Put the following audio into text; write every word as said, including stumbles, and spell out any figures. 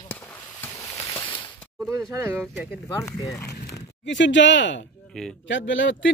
কিছু যা খেত বেলা।